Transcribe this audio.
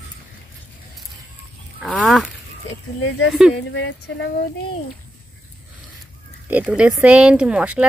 তেঁতুলের যা সেন্ট বেরোচ্ছে না বৌদি, তেঁতুলের সেন্ট, মশলা।